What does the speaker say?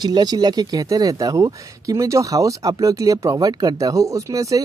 चिल्ला चिल्ला के कहते रहता हूँ कि मैं जो हाउस आप लोगों के लिए प्रोवाइड करता हूँ उसमें से।